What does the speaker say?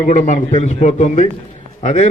కూడా మనకు తెలిసిపోతుంది. అదే.